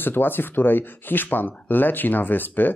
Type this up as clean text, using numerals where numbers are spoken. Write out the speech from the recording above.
Sytuacji, w której Hiszpan leci na wyspy.